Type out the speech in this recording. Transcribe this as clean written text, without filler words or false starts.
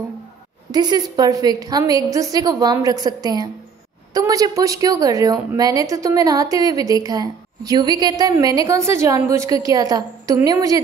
This is perfect, हम एक दूसरे को वार्म रख सकते हैं। तुम मुझे पुश क्यों कर रहे हो? मैंने तो तुम्हें नहाते हुए भी देखा है। यूवी कहता है मैंने कौन सा जानबूझकर किया था, तुमने मुझे।